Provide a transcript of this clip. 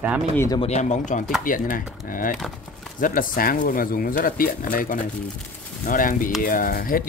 80.000 cho một em bóng tròn tích điện như này. Đấy. Rất là sáng luôn mà dùng nó rất là tiện. Ở đây con này thì nó đang bị hết.